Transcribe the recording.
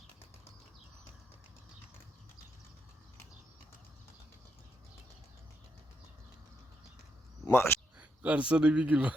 Karşısında bir gül var.